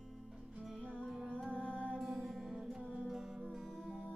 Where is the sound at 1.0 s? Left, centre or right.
Centre.